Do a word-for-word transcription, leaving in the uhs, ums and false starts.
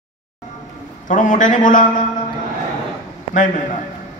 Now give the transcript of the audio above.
थोडं मोठ्याने बोला. नाही मिळणार.